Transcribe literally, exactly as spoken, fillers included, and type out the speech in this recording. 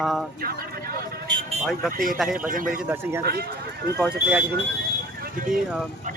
भाविक भक्त येत आहे बजरंगबलीचे दर्शन घेण्यासाठी. तुम्ही पाहू शकता या ठिकाणी किती अ,